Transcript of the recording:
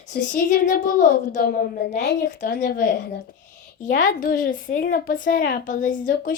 Сусідів не було вдома, мене ніхто не вигнав. Я дуже сильно поцарапалась до.